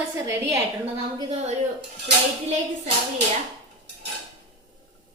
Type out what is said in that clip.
Dosa ready ആയിട്ടുണ്ട്. നമുക്കിത് ഒരു പ്ലേറ്റിലേക്ക് സെർവ് ചെയ്യാം.